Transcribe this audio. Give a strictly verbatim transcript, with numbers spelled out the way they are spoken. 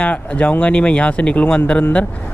जाऊँगा नहीं, मैं यहाँ से निकलूँगा अंदर अंदर।